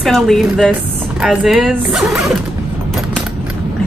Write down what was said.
Gonna leave this as is. I